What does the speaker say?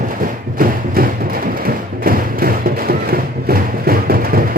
(no speech)